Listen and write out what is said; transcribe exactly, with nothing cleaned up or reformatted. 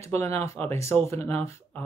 Enough? Are they solvent enough?